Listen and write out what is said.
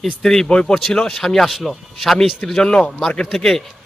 স্ত্রী বই পড়ছিল, স্বামী আসলো। স্বামী স্ত্রীর জন্য মার্কেট থেকে